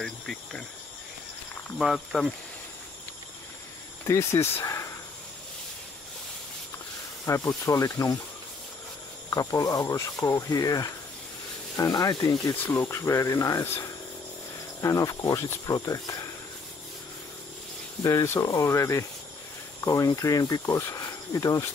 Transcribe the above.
In Big Ben. But this is, I put Solignum couple hours ago here, and I think it looks very nice, and of course it's protected. There is already going green because we don't